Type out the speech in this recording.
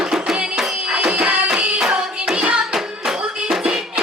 രോഹിണിയൊന്നുദിച്ചിട്ട്.